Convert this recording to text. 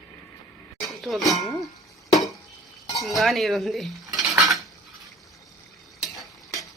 చూద్దాము, ఇంకా నీరు ఉంది.